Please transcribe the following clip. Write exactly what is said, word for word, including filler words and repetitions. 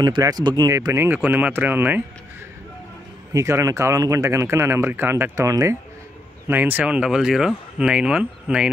కొన్ని flats booking అయిపోయినాయి, ఇంకా కొన్ని మాత్రమే ఉన్నాయి. మీకు ఎవరైనా కావాలనుకుంటే కనుక నా నెంబర్కి కాంటాక్ట్ అవ్వండి, nine seven double zero nine one nine.